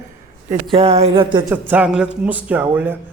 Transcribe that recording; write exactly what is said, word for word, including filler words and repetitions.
त्याच्या आईला त्याच्या चांगल्याच मुसक्या आवळल्या.